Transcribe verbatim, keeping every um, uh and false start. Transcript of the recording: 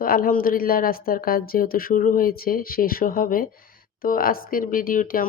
তো আলহামদুলিল্লাহ, রাস্তার কাজ যেহেতু শুরু হয়েছে, শেষও হবে। তো আজকের ভিডিওটি।